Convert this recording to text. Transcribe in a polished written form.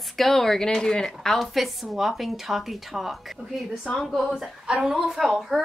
Let's go, we're gonna do an outfit swapping talkie talk. Okay, the song goes, I don't know if I'll hurt.